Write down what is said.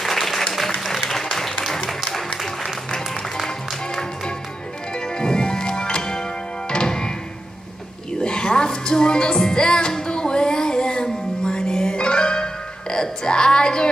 You have to understand the way I am, my dear. A tiger.